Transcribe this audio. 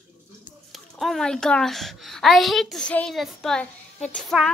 Oh my gosh. I hate to say this, but it's finally.